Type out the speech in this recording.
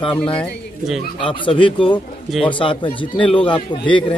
कामनाएं जी आप सभी को और साथ में जितने लोग आपको देख रहे।